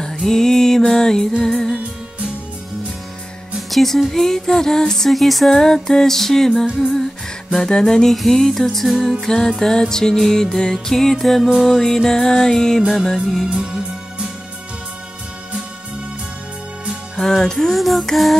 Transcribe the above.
曖昧で気づいたら過ぎ去ってしまう。まだ何一つ形にできてもいないままに。春の風。